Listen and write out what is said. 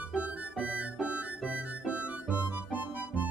(no speech)